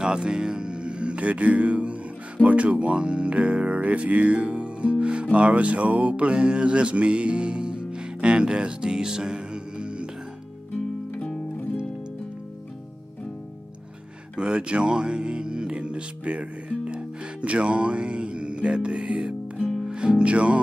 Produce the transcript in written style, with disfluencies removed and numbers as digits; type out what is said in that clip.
Nothing to do but to wonder if you are as hopeless as me and as decent. We're joined in the spirit, joined at the hip, joined.